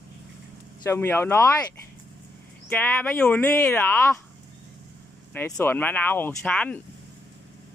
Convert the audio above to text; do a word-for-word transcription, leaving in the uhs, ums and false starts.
เจ้าเหมียวน้อย แกไม่อยู่นี่เหรอ ในสวนมะนาวของฉัน